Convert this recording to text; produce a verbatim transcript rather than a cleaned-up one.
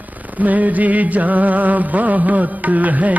मेरी जान बहुत है।